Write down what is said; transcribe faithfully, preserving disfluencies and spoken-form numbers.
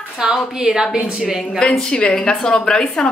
Ciao Piera, ben ci venga. Ben ci venga, sono bravissima.